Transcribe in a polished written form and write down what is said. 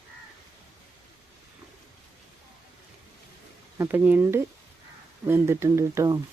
അപ്പം ഞണ്ട് വെന്തിട്ടുണ്ട് കേട്ടോ.